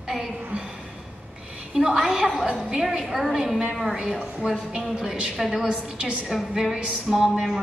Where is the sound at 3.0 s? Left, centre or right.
Centre; by 6.2 s right.